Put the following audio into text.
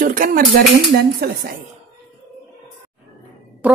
Hancurkan margarin dan selesai.